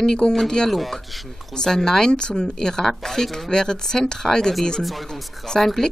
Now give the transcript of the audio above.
Und Dialog. Sein Nein zum Irakkrieg wäre zentral gewesen. Sein Blick.